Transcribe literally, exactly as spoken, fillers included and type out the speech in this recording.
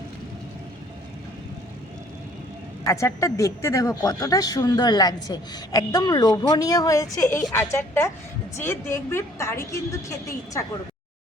আচারটা দেখতে দেখো কতটা সুন্দর লাগছে, একদম লোভনীয় হয়েছে এই আচারটা। যে দেখবে তারই কিন্তু খেতে ইচ্ছা করবে।